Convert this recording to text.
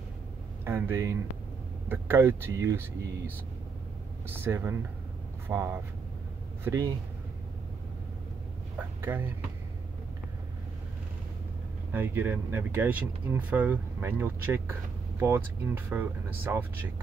And then the code to use is 753. Okay. Now you get a navigation info, manual check, parts info, and a self check.